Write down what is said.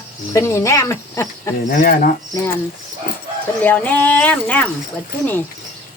เพิ่นนี่แนม นี่แน่ๆเนาะ แม่นเพิ่นเหลียวแนมแนมบัดที่นี่